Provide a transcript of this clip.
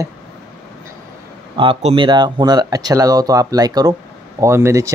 आपको मेरा हुनर अच्छा लगा हो तो आप लाइक करो और मेरे।